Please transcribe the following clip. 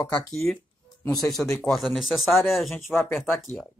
Colocar aqui, não sei se eu dei corda necessária, a gente vai apertar aqui, ó.